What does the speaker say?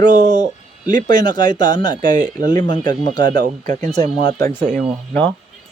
Pero lipay na kay ta ana kay laliman kag makadaog ka, kinsay mohatag sa imo, no?